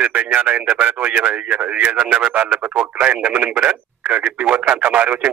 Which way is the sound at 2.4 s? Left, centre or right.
Right.